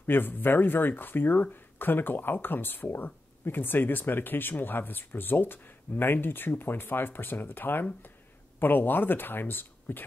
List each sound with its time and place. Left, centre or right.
0.0 s speech: left